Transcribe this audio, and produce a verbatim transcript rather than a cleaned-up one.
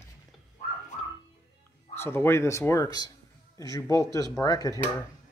So the way this works is you bolt this bracket here.